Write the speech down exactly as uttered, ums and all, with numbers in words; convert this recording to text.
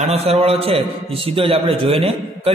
આનો સરવાળો છે એ સીધો જ આપણે જોઈને કરી.